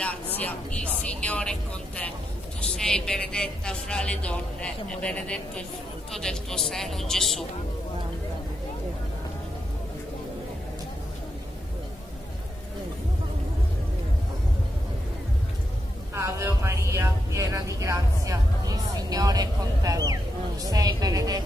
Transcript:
Grazia, il Signore è con te. Tu sei benedetta fra le donne e benedetto il frutto del tuo seno, Gesù. Ave Maria, piena di grazia, il Signore è con te. Tu sei benedetta.